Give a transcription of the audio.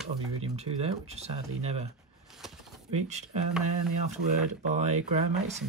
of Uridium 2 there, which sadly never reached, and then the afterword by Graham Mason.